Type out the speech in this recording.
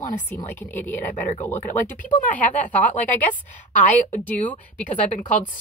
Want to seem like an idiot. I better go look it up. Like, do people not have that thought? Like, I guess I do because I've been called